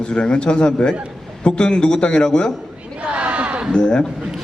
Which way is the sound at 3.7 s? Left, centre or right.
Left.